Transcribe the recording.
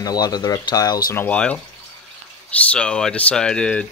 A lot of the reptiles in a while, so I decided